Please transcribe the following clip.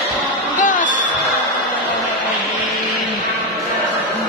Gas.